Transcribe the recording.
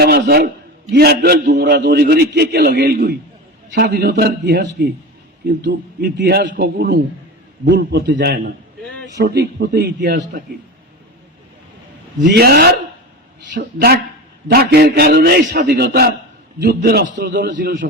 মাছর gear ডইল দুঁরা দুঁরি গরি কে কে লগে গই। স্বাধীনতার ইতিহাস কি? কিন্তু ইতিহাস কখনো ভুল পথে যায় না, সঠিক পথে ইতিহাস থাকে। জিয়ার ডাকের কারণেই স্বাধীনতার যুদ্ধের অস্ত্র ধরেছিল।